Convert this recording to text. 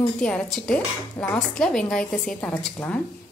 ஊற்றி அரைச்சிட்டு லாஸ்ட்டில் வெங்காயத்தை சேர்த்து அரைச்சிக்கலாம்.